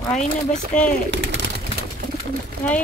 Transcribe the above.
Kain na, Baste. Kain.